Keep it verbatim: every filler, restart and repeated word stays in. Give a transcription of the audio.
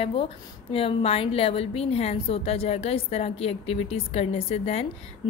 वो mind level भी enhance होता जाएगा इस तरह की एक्टिविटीज़ करने से। Then.